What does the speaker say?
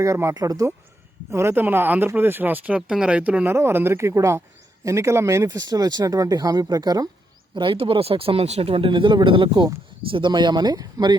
గారు మాట్లాడుతూ ఎవరైతే మన ఆంధ్రప్రదేశ్ రాష్ట్ర వ్యాప్తంగా రైతులు ఉన్నారో వారందరికీ కూడా ఎన్నికల మేనిఫెస్టోలో ఇచ్చినటువంటి హామీ ప్రకారం రైతు భరోసాకు సంబంధించినటువంటి నిధుల విడుదలకు సిద్ధమయ్యామని, మరి.